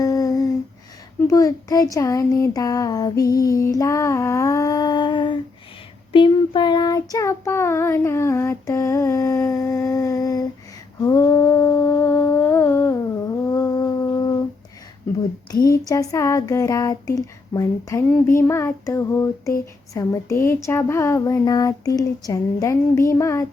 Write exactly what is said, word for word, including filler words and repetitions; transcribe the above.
बुद्ध ज्याने दाविला पिंपळाच्या पानात. हो, बुद्धीच्या सागरातील मंथन भीमात होते, समतेच्या भावनातील चंदन भीमात.